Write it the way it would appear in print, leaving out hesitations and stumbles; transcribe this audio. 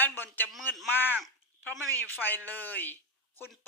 ด้านบนจะมืดมาก เพราะไม่มีไฟเลย คุณ